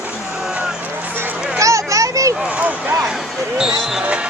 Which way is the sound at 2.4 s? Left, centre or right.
Right.